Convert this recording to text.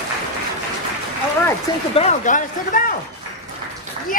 All right, take a bow, guys. Take a bow.